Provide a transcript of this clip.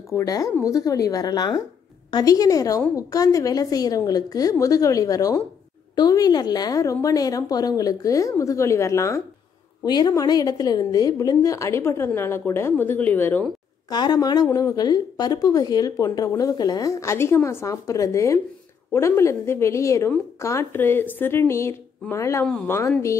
கூட முதுகு வலி வரலாம். அதிக நேரம் உட்கார்ந்து வேலை செய்கிறவங்களுக்கு முதுகு வலி வரும். டூ வீலரில் ரொம்ப நேரம் போகிறவங்களுக்கு முதுகு வலி வரலாம். உயரமான இடத்திலிருந்து விழுந்து அடிபடுறதுனால கூட முதுகுவலி வரும். காரமான உணவுகள், பருப்பு வகைகள் போன்ற உணவுகளை அதிகமாக சாப்பிட்றது, உடம்பிலிருந்து வெளியேறும் காற்று, சிறுநீர், மலம், வாந்தி.